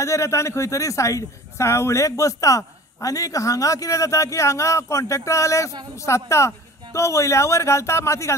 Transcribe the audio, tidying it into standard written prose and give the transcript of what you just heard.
येता आनी खंय तरी सायड सावळेक बसता. आनी हांगा कितें जाता की हांगा कॉन्ट्रॅक्टर सादता, तो वयल्या वयर घालता, माती घालता.